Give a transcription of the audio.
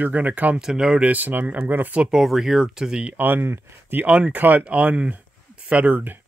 You're going to come to notice, and I'm going to flip over here to the uncut, unfettered